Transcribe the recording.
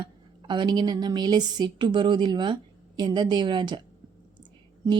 ಅವನಿಗೆ ನನ್ನ ಮೇಲೆ ಸಿಟ್ಟು ಬರೋದಿಲ್ವಾ ಎಂದ ದೇವರಾಜ.